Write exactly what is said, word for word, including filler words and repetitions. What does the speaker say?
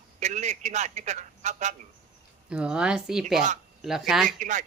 เป็นเลขที่น่าคิดนะครับท่าน อ๋อสี่แปดเหรอคะ เป็นเลขที่น่า